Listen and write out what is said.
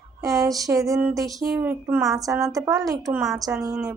সেদিন দেখি একটু মাছ আনাতে পারলে একটু মাছ আনিয়ে নেব।